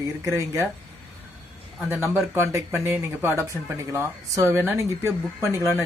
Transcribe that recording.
இருக்கிறவங்க அந்த number contact பண்ணி நீங்கள் போய் அடாப்ஷன் பண்ணிக்கலாம். ஸோ வேணால் நீங்கள் இப்போயே புக் பண்ணிக்கலாம்னு.